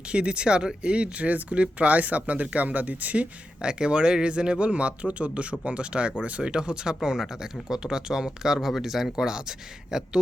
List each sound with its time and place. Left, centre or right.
0.1 s speech: right
3.6 s speech: right; by 9.0 s centre
9.1 s speech: centre